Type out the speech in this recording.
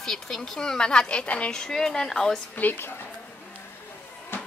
Kaffee trinken. Man hat echt einen schönen Ausblick.